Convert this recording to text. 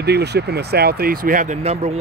Dealership in the Southeast. We have the number